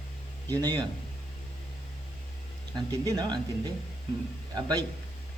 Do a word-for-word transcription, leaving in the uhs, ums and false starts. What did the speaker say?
Yun na yun. Antindi, no? Antindi. Abay,